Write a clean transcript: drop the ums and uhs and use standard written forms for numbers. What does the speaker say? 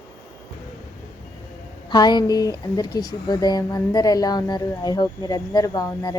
Hi అండి, అందరికీ శుభోదయం. అందరు ఎలా ఉన్నారు? I hope మీరు అందరు బాగున్నారు.